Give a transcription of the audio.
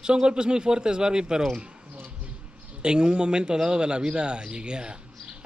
Son golpes muy fuertes, Barbie, pero en un momento dado de la vida llegué a